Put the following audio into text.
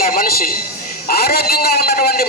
మనిషి ఆరోగ్యంగా ఉన్నటువంటి.